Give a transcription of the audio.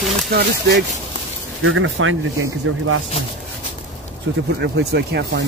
When it's not as big, you're gonna find it again because they were here last time. So we have to put it in a place so I can't find